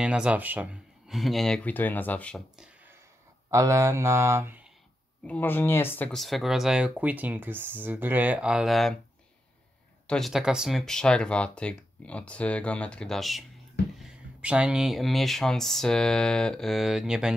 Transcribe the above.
Na zawsze. Nie, nie quituję na zawsze. Ale na... Może nie jest tego swego rodzaju quitting z gry, ale to będzie taka w sumie przerwa od Geometry Dash. Przynajmniej miesiąc nie będzie.